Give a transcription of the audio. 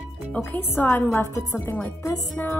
Okay, so I'm left with something like this now.